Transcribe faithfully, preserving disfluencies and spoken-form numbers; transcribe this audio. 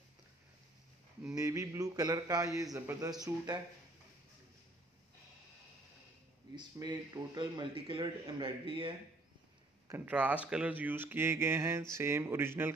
Navy blue colour का ये ज़बरदस्त सूट है। इसमें total multi coloured embroidery है, contrast colours use किए गए हैं, सेम ओरिजिनल।